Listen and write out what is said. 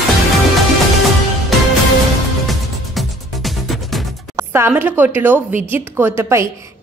సామర్లకోటలో విద్యుత్ కోతపై